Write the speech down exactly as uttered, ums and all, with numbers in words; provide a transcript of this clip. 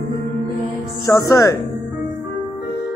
Chassé.